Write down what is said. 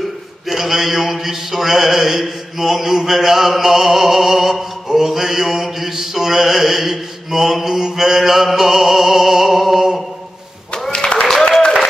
Des rayons du soleil, mon nouvel amant, aux rayons du soleil, mon nouvel amant.